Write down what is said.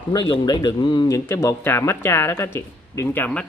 Nó dùng để đựng những cái bột trà matcha đó các chị, đựng trà matcha.